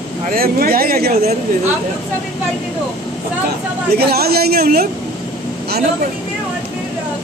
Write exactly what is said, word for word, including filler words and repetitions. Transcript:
अरे तू जाएगा क्या उधर? आप लोग सब इनवाइटेड हो, सब सब। लेकिन आ जाएंगे हम लोग, आना। जर्मनी में और फिर।